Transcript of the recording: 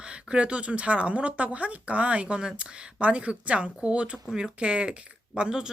그래도 좀 잘 아물었다고 하니까 이거는 많이 긁지 않고 조금 이렇게 만져주.